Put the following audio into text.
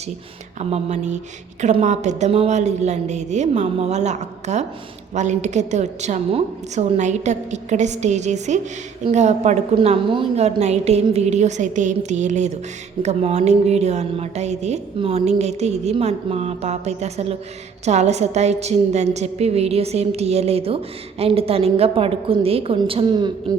అమ్మమ్మని ఇక్కడ మా పెద్దమ్మ వాళ్ళ ఇల్లు అండి ఇది, మా అమ్మ వాళ్ళ అక్క వాళ్ళ ఇంటికైతే వచ్చాము. సో నైట్ ఇక్కడే స్టే చేసి ఇంకా పడుకున్నాము. ఇంకా నైట్ ఏం వీడియోస్ అయితే ఏం తీయలేదు, ఇంకా మార్నింగ్ వీడియో అనమాట ఇది. మార్నింగ్ అయితే ఇది మా పాప అయితే అసలు చాలా సతాయిచ్చిందని చెప్పి వీడియోస్ ఏం తీయలేదు. అండ్ తను ఇంకా పడుకుంది కొంచెం.